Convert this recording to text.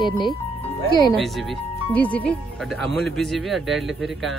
हेर्ने के होइन? बिजिबी। बिजिबी। मैले बिजिबी, ड्याडीले फेरि कहाँ।